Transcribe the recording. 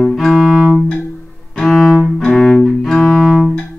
(no speech)